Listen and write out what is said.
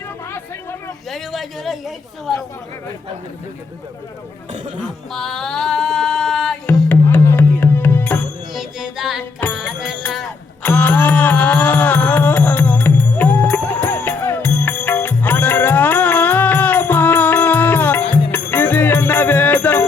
ஆசை வரும். 70ல எய்ட்ஸ் வரும் உங்களுக்கு. அம்மாடி, இதுதான் காதலா? அடராமா, இது என்ன வேதம்?